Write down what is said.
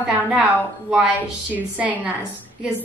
I found out why she was saying that is because